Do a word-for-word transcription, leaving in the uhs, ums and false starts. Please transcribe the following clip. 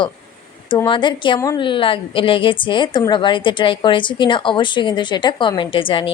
তোমাদের কেমন লাগ লেগেছে, তোমরা বাড়িতে ট্রাই করেছো কিনা অবশ্যই কিন্তু সেটা কমেন্টে জানিও।